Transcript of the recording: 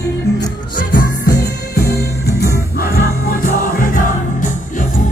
شکستیم. منم مجاهدم.